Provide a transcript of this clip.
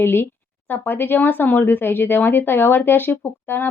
चपाती जेव्हा समोर दिसायची तेव्हा ती तव्यावरती अशी फुगताना.